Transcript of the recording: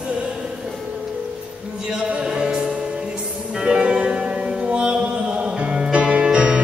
Ya ves, es mejor no hablar.